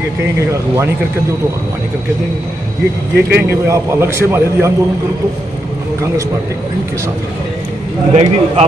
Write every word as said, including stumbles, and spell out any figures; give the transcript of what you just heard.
ये कहेंगे अगवानी करके दो तो अगवानी करके देंगे, ये ये कहेंगे भाई आप अलग से हमारे लिए आंदोलन करो तो कांग्रेस पार्टी इनके साथ। विधायक जी, आप।